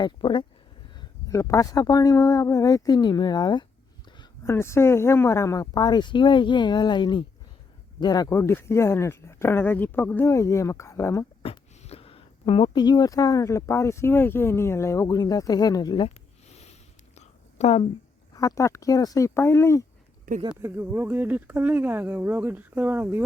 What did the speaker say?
પડે એટલે પાછા પાણીમાં હવે આપણે રહેતી નહીં મેળ આવે. અને સે હેમરામાં પારી સિવાય ક્યાંય હલાય નહીં, જરાક ઓડી થઈ જાય ને એટલે અટાણે હજી પગ દેવાઈ જાય એમાં ખાલામાં. મોટી જીવર થાય ને એટલે પારી સિવાય ક્યાંય નહીં હલાય, 19 દાંતે છે ને એટલે. તો આ 7-8 કેરસ એ પાઈ લઈ, ભેગા ભેગી વ્લોગ એડિટ કરી લઈ, કારણ કે વ્લોગ એડિટ કરવાનો દિવસ.